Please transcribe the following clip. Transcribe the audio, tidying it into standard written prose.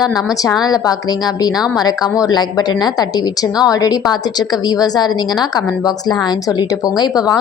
நம்ம சேனலை பார்க்குறீங்க அப்படின்னா மறக்காமல் ஒரு லைக் பட்டனை தட்டி விட்டுருங்க. ஆல்ரெடி பார்த்துட்டு இருக்க வியூவர்ஸாக இருந்தீங்கன்னா கமெண்ட் பாக்ஸில் ஹாய்ன்னு சொல்லிட்டு போங்க. இப்போ.